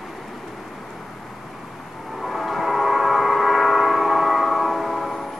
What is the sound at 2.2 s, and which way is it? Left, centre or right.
Train, centre.